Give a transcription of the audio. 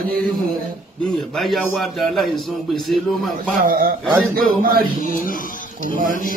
Ní rí mu. Bí yẹn bá yá wá da láìsan gbèsè ló máa pa. Ẹni pé o má rí mu kò má ní.